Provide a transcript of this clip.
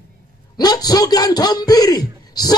Mwatsoka anthu ambiri.